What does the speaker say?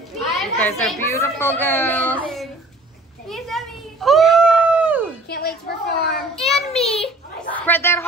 You guys are beautiful girls. Ooh! Can't wait to perform. And me. Spread that.